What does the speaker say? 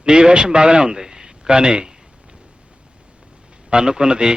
నీ వేషం బాగానే ఉంది, కానీ అనుకున్నది.